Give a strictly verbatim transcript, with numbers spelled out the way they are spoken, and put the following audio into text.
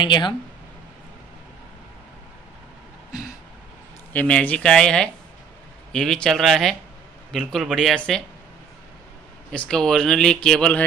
हम। ये मैजिक आई है, ये भी चल रहा है बिल्कुल बढ़िया से। इसका ओरिजिनली केबल है।